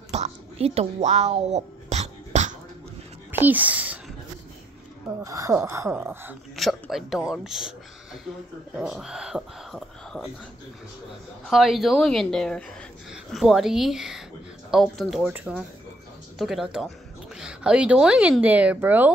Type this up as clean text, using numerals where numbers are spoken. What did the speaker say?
Eat the wow. Peace. Check my dogs. How you doing in there, buddy? I opened the door to him. Look at that though. How you doing in there, bro?